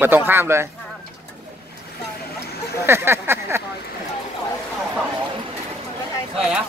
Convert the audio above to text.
ปิดตรงข้ามเลย ใช่นะ